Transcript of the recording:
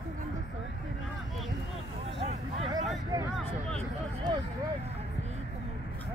Jugando soccer.